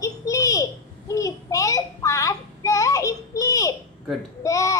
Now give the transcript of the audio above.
Asleep. He fell fast asleep. Good. The